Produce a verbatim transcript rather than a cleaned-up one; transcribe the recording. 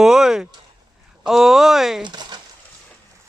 ย โอ้ย